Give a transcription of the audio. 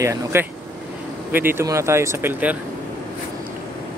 Ayan, okay. Okay, dito muna tayo sa filter.